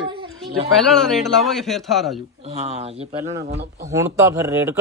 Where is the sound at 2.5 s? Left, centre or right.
Centre.